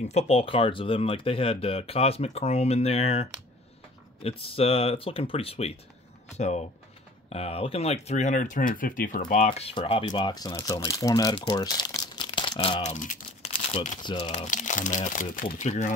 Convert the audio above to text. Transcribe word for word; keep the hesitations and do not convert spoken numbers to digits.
Football cards of them, like they had uh, Cosmic Chrome in there. It's uh, it's looking pretty sweet. So, uh, looking like three hundred, three hundred fifty for a box, for a hobby box, and that's only format, of course. Um, but uh, I may have to pull the trigger on